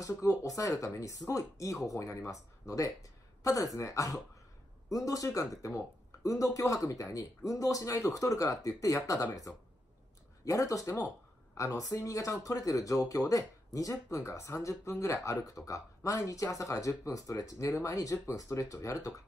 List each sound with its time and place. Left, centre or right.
0.0 s a man's voice: left